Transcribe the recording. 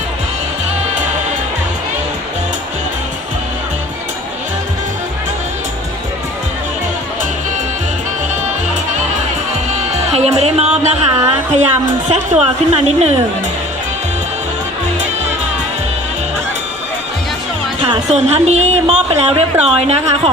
ใครยังไม่ได้มอบนะคะ พยายามแทรกตัวขึ้นมานิดหนึ่ง ค่ะ ส่วนท่านที่มอบไปแล้วเรียบร้อยนะคะขอ